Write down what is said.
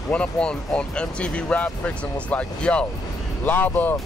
Went up on MTV Rap Fix and was like, yo, Laba